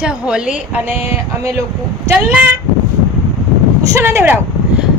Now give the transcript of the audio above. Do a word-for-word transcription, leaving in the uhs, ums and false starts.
છે હોલી અને અમે લોકો ચલ ના કુશો ના દેવડાવ.